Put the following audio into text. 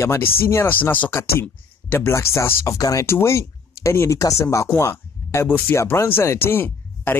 Ama the senior national soccer team, the Black Stars of Ghana. Nti wei ɛne yɛde kasɛm baako a ɛbɔ fi aberanteɛ ne ten.